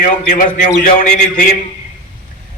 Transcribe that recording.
યોગ દિવસની ઉજવણીની થીમ.